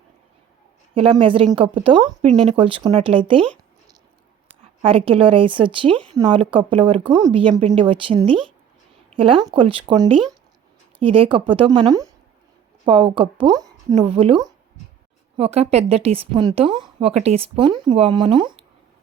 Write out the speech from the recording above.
ఇలా మెజరింగ్ కప్పుతో పిండిని కొలుచుకున్నట్లయితే అరకిలో రైస్ వచ్చి 4 కప్పుల వరకు బియ్యం పిండి వచ్చింది. ఇలా కొలుచుకోండి. ఇదే కప్పుతో మనం పావు కప్పు నువ్వులు, ఒక పెద్ద టీ స్పూన్తో 1 టీ స్పూన్ వామును.